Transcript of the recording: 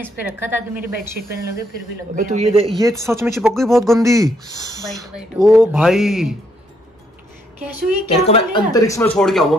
इस पे रखा था कि मेरी बेडशीट पे नहीं लगे, फिर भी लग गई। अबे तो ये सच में चिपक गई बहुत गंदी। वाइट वाइट ओ भाई कैशू ये क्या तेरे को मैं अंतरिक्ष में छोड़ के आऊंगा।